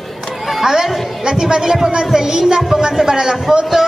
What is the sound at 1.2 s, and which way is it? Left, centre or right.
A man's voice, right.